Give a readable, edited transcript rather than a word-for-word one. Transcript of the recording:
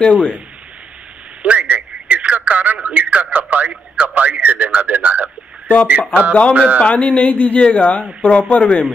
हुए। नहीं, इसका कारण इसका सफाई से लेना देना है। तो आप गांव में पानी नहीं दीजिएगा प्रॉपर वे में।